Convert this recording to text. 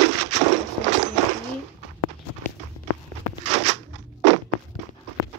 Aqui.